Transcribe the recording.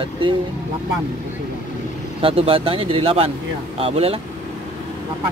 Berarti 8 satu batangnya jadi 8. Iya. Ah, boleh lah. 8.